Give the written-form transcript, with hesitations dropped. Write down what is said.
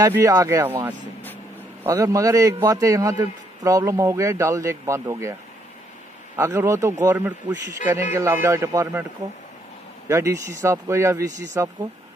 भी आ गया वहाँ से। अगर मगर एक बात है, यहाँ तो प्रॉब्लम हो गया, डल लेक बंद हो गया। अगर वो तो गवर्नमेंट कोशिश करेंगे लाइवस्टॉक डिपार्टमेंट को या डीसी साहब को या वीसी साहब को।